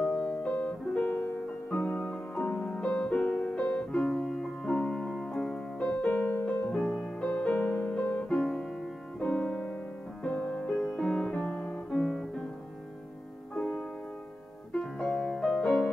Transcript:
(no speech)